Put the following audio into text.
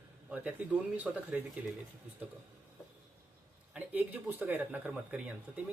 त्यातली दोन मी स्वतः खरेदी केलेली आहेत ही पुस्तकं आणि एक जे पुस्तक आहे रत्नाकर मतकरी यांचं, ते मी.